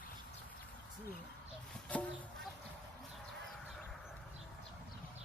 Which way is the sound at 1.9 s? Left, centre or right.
Centre.